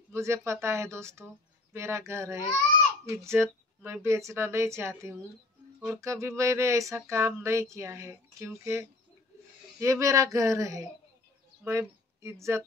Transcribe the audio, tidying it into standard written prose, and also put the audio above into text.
मुझे पता है दोस्तों, मेरा घर है, इज्जत मैं बेचना नहीं चाहती हूँ और कभी मैंने ऐसा काम नहीं किया है, क्योंकि ये मेरा घर है। मैं इज्जत।